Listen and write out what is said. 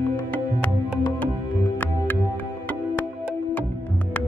(no speech)